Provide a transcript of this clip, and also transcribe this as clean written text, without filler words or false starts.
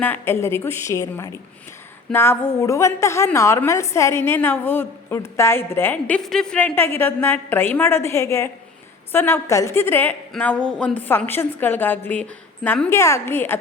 ಎಲ್ಲರಿಗೂ ಶೇರ್ ಮಾಡಿ. ನಾವು ಉಡುವಂತಹ ನಾರ್ಮಲ್ ಸ್ಯಾರಿನೇ ನಾವು ಉಡ್ತಾ ಇದ್ದರೆ ಡಿಫ್ರೆಂಟಾಗಿರೋದನ್ನ ಟ್ರೈ ಮಾಡೋದು ಹೇಗೆ? ಸೊ ನಾವು ಕಲ್ತಿದ್ರೆ ನಾವು ಒಂದು ಫಂಕ್ಷನ್ಸ್ಗಳಿಗಾಗಲಿ, ನಮಗೆ ಆಗಲಿ.